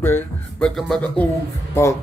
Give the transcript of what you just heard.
Maka maka ooh, bang.